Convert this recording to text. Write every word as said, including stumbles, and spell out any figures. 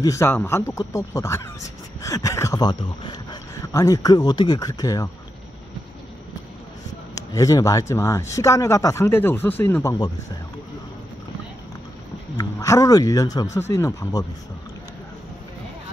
시작하면 한도 끝도 없어, 나는. 내가 봐도. 아니, 그, 어떻게 그렇게 해요? 예전에 말했지만, 시간을 갖다 상대적으로 쓸 수 있는 방법이 있어요. 음, 하루를 일 년처럼 쓸 수 있는 방법이 있어.